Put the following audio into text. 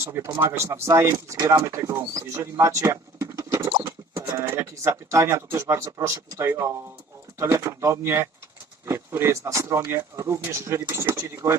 Sobie pomagać nawzajem i zbieramy te gołąbki. Jeżeli macie jakieś zapytania, to też bardzo proszę tutaj o telefon do mnie, który jest na stronie. Również jeżeli byście chcieli gołębie